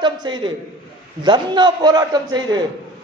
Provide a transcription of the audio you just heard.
செய்து, தர்ணா போராட்டம் செய்து.